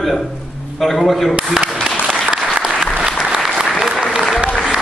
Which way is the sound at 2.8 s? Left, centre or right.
Right.